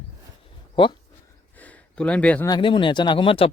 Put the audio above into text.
હો. તું લઈને ભેંસ નાખી દે, હું નેચા નાખું મારે.